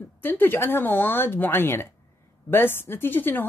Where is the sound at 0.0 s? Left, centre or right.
Left.